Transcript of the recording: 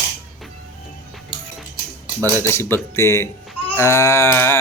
बघा कशी बघते. आ.